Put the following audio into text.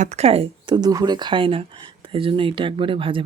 ভাত খায় তো দুপুরে খায় না, তাই জন্য এটা একবারে ভাজা।